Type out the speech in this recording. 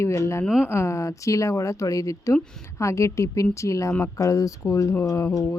ಇವೆಲ್ಲನೂ ಚೀಲಗಳ ತೊಳೆದಿತ್ತು. ಹಾಗೆ ಟಿಫಿನ್ ಚೀಲ, ಮಕ್ಕಳದು ಸ್ಕೂಲ್.